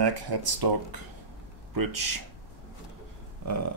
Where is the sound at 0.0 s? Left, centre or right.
Right.